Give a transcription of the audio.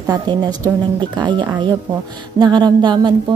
Tatay Nestor ng di kaaya-aya po. Nakaramdaman po.